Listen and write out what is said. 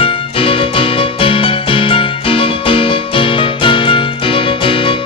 (no speech)